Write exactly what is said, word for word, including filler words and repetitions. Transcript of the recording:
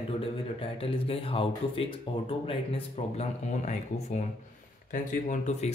Today video title is guys how to fix auto brightness problem on iQOO phone. Friends, we want to fix